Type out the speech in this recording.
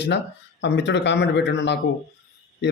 ఆ మిత్రుడు కామెంట్ పెట్టిండు నాకు.